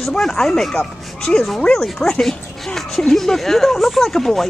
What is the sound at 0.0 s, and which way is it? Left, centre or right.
Speech, centre.